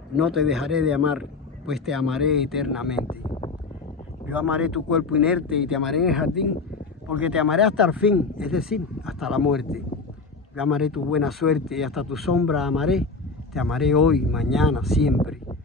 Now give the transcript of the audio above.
No te dejaré de amar, pues te amaré eternamente. Yo amaré tu cuerpo inerte y te amaré en el jardín, porque te amaré hasta el fin, es decir, hasta la muerte. Yo amaré tu buena suerte y hasta tu sombra amaré. Te amaré hoy, mañana, siempre.